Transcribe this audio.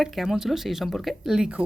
কেমন ছিল সেই সম্পর্কে লিখো।